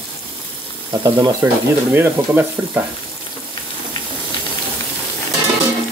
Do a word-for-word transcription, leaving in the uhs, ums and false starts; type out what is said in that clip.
Ela tá dando uma fervida primeiro, depois começa a fritar.